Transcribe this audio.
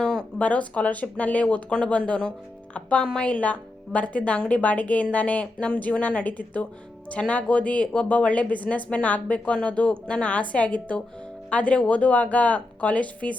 ಬರೋ ಸ್ಕಾಲರ್ಶಿಪ್ನಲ್ಲೇ ಓದ್ಕೊಂಡು ಬಂದವನು. ಅಪ್ಪ ಅಮ್ಮ ಇಲ್ಲ. ಬರ್ತಿದ್ದ ಅಂಗಡಿ ಬಾಡಿಗೆಯಿಂದಾನೇ ನಮ್ಮ ಜೀವನ ನಡೀತಿತ್ತು. ಚೆನ್ನಾಗಿ ಓದಿ ಒಬ್ಬ ಒಳ್ಳೆ ಬಿಸ್ನೆಸ್ ಮ್ಯಾನ್ ಆಗಬೇಕು ಅನ್ನೋದು ನನ್ನ ಆಸೆ ಆಗಿತ್ತು. ಆದರೆ ಓದುವಾಗ ಕಾಲೇಜ್ ಫೀಸ್.